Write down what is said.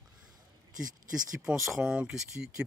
Qu'est-ce qu'ils penseront, qu'est-ce qui